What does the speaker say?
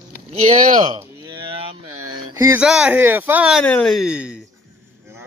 Yeah. Yeah, man. He's out here finally.